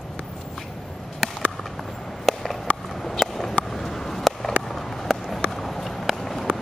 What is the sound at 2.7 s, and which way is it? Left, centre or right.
Clip-clop, left.